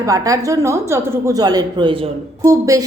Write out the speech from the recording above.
Butter জন্য যতটুকু জলের প্রয়োজন, খুব বেশি।